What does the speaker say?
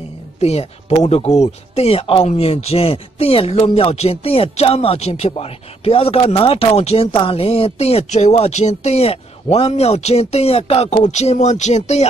သင်ရဲ့ဘုန်းတန်ခိုး၊သင်ရဲ့အောင်မြင်ခြင်း၊သင်ရဲ့လွတ်မြောက်ခြင်း၊သင်ရဲ့ကျန်းမာခြင်းဖြစ်ပါတယ်။ဘုရားစကားနားထောင်ခြင်းသာလျှင်သင်ရဲ့ကြွယ်ဝခြင်း၊သင်ရဲ့ဝမ်းမြောက်ခြင်း၊သင်ရဲ့ကခုန်ချီးမွမ်းခြင်း၊သင်ရဲ့